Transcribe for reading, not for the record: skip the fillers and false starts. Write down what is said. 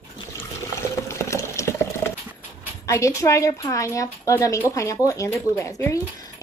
I did try their pineapple, the mango pineapple and their blue raspberry.